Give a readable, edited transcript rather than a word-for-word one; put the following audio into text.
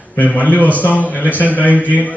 మేము మళ్ళీ వస్తాం ఎలక్షన్ టైంకి.